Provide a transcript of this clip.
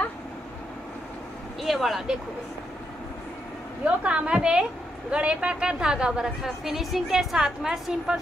ये वाला देखो, यो काम है बे, गले पे का धागा वर्क है, फिनिशिंग के साथ में सिंपल।